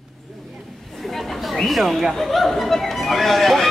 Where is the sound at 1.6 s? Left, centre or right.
Centre.